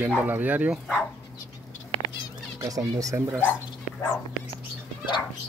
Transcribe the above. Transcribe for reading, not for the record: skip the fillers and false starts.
Viendo el aviario. Acá son dos hembras.